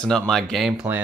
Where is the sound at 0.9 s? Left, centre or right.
Right.